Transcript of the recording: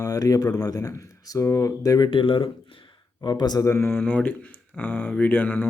ರೀ ಅಪ್ಲೋಡ್ ಮಾಡ್ತೇನೆ. ಸೊ ದಯವಿಟ್ಟು ಎಲ್ಲರೂ ವಾಪಸ್ ಅದನ್ನು ನೋಡಿ, ವೀಡಿಯೋನ.